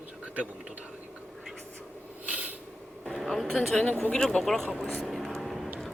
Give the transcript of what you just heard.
그때 보면 또 다르니까. 알았어. 아무튼 저희는 고기를 먹으러 가고 있습니다.